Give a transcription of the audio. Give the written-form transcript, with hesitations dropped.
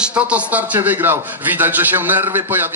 Kto to starcie wygrał? Widać, że się nerwy pojawiły.